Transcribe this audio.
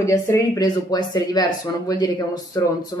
Di essere ripreso può essere diverso, ma non vuol dire che è uno stronzo.